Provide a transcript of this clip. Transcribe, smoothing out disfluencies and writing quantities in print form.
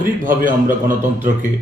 ভাবে আমরা গণতন্ত্রকে।